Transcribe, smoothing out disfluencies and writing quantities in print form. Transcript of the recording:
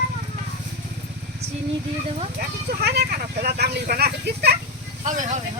চিনি দিয়ে দেবো। কিছু হয় না কেন? ফেলা দাম লিখবে না। হবে হবে।